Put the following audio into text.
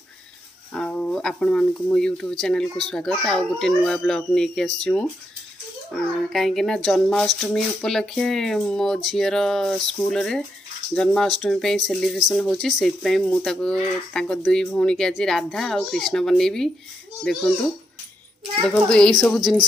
ଆଉ ଆପଣମାନଙ୍କୁ ମୋ ୟୁଟ୍ୟୁବ୍ ଚ୍ୟାନେଲକୁ ସ୍ୱାଗତ। ଆଉ ଗୋଟେ ନୂଆ ବ୍ଲଗ୍ ନେଇକି ଆସିଛି ମୁଁ, କାହିଁକିନା ଜନ୍ମାଷ୍ଟମୀ ଉପଲକ୍ଷେ ମୋ ଝିଅର ସ୍କୁଲରେ ଜନ୍ମାଷ୍ଟମୀ ପାଇଁ ସେଲିବ୍ରେସନ୍ ହେଉଛି। ସେଇଥିପାଇଁ ମୁଁ ତାକୁ ତାଙ୍କ ଦୁଇ ଭଉଣୀକି ଆଜି ରାଧା ଆଉ କୃଷ୍ଣ ବନେଇବି। ଦେଖନ୍ତୁ ଦେଖନ୍ତୁ, ଏଇସବୁ ଜିନିଷ।